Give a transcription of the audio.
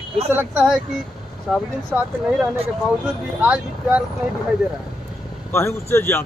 जैसे लगता है कि शहाबुद्दीन साहब के नहीं रहने के बावजूद भी आज भी प्यार उतना ही दिखाई दे रहा है, कहीं उससे ज्यादा।